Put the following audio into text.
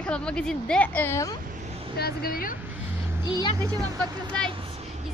В магазин DM, сразу говорю. И я хочу вам показать.